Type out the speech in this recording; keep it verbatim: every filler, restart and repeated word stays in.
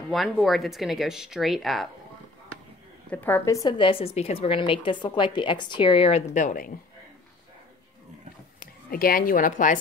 One board that's gonna go straight up. The purpose of this is because we're gonna make this look like the exterior of the building. Again, you wanna apply